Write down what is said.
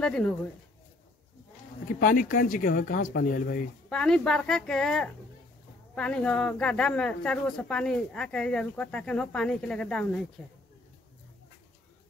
दिन हो गए। कि पानी कौन चीज के हो, कहाँ से पानी आयल भाई? पानी बरखा के पानी हो, गड्ढा में चारू ओर से पानी आके रुकता के हो, पानी के लेके डाउन नहीं खे।